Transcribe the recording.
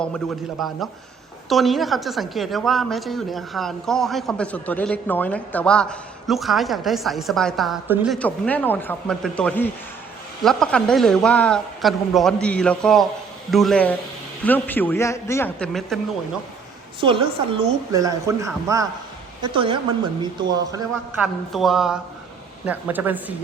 องมาดูกันทีละบานเนาะ ตัวนี้นะครับจะสังเกตได้ว่าแม้จะอยู่ในอาคารก็ให้ความเป็นส่วนตัวได้เล็กน้อยนะแต่ว่าลูกค้าอยากได้ใสสบายตา ตัวนี้เลยจบแน่นอนครับ มันเป็นตัวที่ รับประกันได้เลยว่ากันความร้อนดีแล้วก็ดูแลเรื่องผิวได้อย่างเต็มเม็ดเต็มหน่วยเนาะ ส่วนเรื่องซันรูฟหลาย ๆ คนถามว่าไอ้ตัวเนี้ยมันเหมือนมีตัวเขาเรียกว่ากันตัว เนี่ยมันจะเป็นสี